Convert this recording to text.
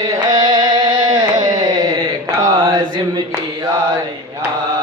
है। काजिम की आई।